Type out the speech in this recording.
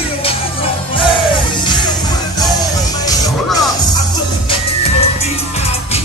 Hold up.